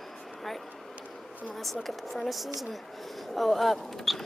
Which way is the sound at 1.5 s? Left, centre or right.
Centre.